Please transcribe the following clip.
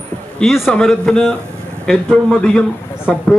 ഈ സമരത്തിന് ഏറ്റവും അധികം സപ്പോർട്ട്.